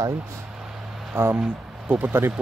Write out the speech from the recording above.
Time. Pupunta rin po.